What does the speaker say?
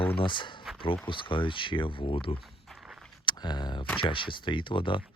У нас пропускающая воду. В чаше стоит вода.